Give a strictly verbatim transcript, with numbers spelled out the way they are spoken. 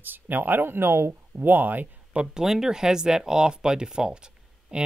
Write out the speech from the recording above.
Now, I don't know why, but Blender has that off by default.